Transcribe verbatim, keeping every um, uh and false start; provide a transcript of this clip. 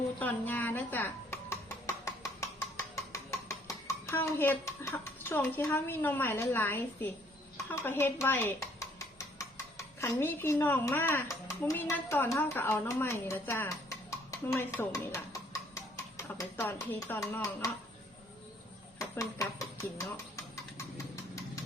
ตอนยานะจ๊ะ เฮาเฮ็ด ช่วงที่เฮามีหน่อไม้หลายๆสิเฮาก็เฮ็ดไว้ คันมีพี่น้องมาบ่มีนัดตอนเฮาก็เอาหน่อไม้นี่ละจ้า หน่อไม้ส้มนี่ล่ะ เอาไปตอนพี่ตอนน้องเนาะ ให้เพิ่นกลับไปกินเนาะ